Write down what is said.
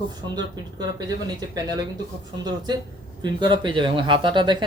খুব সুন্দর প্রিন্ট করা পেয়ে যাবেন। নিচে প্যানেলও কিন্তু খুব সুন্দর হচ্ছে প্রিন্ট করা পেয়ে যাবে। এবং হাতাটা দেখেন।